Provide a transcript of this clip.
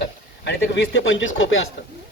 आणि ते 20 ते 25 खोपे असतात.